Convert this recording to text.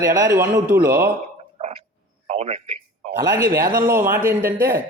ఎడారి 1, 2లో. అవునండి. అలాగే వేదంలో మాట ఏంటంటే,